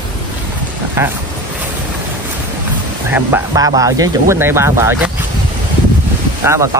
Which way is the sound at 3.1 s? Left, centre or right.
Centre.